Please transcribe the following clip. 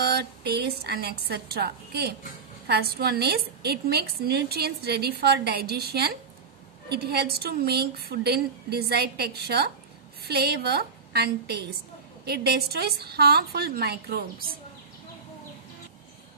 Taste and etc. Okay. First one is it makes nutrients ready for digestion. It helps to make food in desired texture, flavor and taste. It destroys harmful microbes.